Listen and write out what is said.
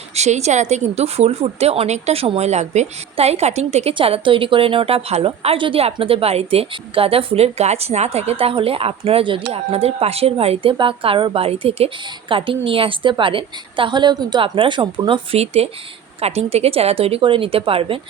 সেই চারাতে কিন্তু ফুল ফুটতে অনেকটা সময় লাগবে। তাই কাটিং থেকে চারা তৈরি করে নেওয়াটা ভালো। আর যদি আপনাদের বাড়িতে গাঁদা ফুলের গাছ না থাকে, তাহলে আপনারা যদি আপনাদের পাশের বাড়িতে বা কারোর বাড়ি থেকে কাটিং নিয়ে আসতে পারেন, তাহলেও কিন্তু আপনারা সম্পূর্ণ ফ্রিতে কাটিং থেকে চারা তৈরি করে নিতে পারবেন।